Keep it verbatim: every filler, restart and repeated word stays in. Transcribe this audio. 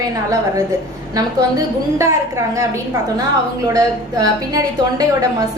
வர்றது. நமக்கு வந்து குண்டா இருக்கிறாங்க அப்படின்னு பார்த்தோம்னா அவங்களோட அஹ், பின்னாடி தொண்டையோட மசில்.